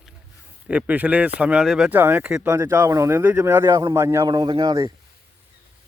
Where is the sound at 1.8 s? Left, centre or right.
Right.